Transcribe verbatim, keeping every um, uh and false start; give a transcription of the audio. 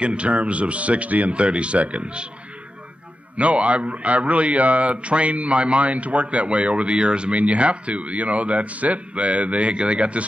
In terms of sixty and thirty seconds. No, I, I really uh, trained my mind to work that way over the years. I mean, you have to, you know, that's it. They, they, they got this.